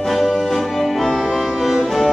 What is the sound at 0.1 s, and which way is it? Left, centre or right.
Music, centre.